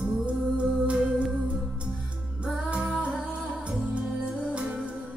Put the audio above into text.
Oh, my love.